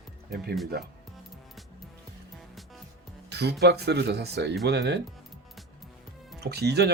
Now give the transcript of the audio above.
MP입니다. 두 박스를 더 샀어요. 이번에는 혹시 이전.